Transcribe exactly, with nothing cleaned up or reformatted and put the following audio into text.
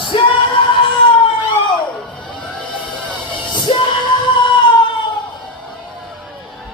Shadow! Shadow!